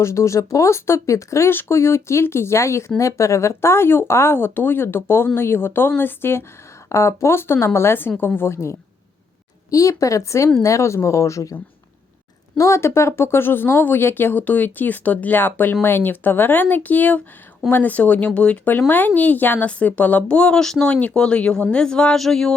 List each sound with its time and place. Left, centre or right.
0.0 s speech: left
1.5 s speech: left
6.9 s speech: left
9.6 s speech: left
12.5 s speech: left; by 22.5 s centre